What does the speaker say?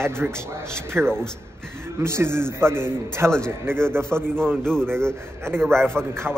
Adric Shapiro's. Them shits is fucking intelligent, nigga. What the fuck you gonna do, nigga? That nigga ride a fucking.